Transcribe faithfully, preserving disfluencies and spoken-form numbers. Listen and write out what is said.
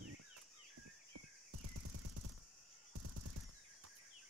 (no speech)